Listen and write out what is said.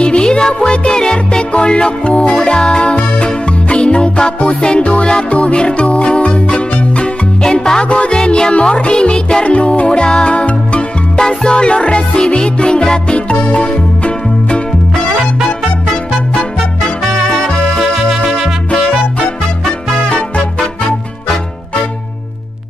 Mi vida fue quererte con locura y nunca puse en duda tu virtud. En pago de mi amor y mi ternura, tan solo recibí tu ingratitud.